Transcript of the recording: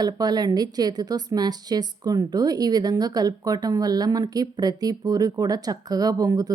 కలపాలండి చేతితో స్మాష్ చేసుకుంటూ. ఈ విధంగా కలుపుకోవటం వల్ల మనకి ప్రతి పూరి కూడా చక్కగా పొంగుతుంది.